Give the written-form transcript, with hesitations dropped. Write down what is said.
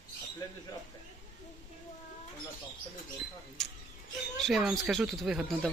À plein de jeux après. On attend que les autres arrivent. Що я вам скажу, тут выгодно.